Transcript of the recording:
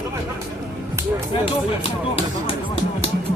Все добре, все добре.